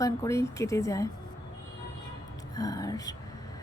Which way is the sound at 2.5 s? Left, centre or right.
Centre.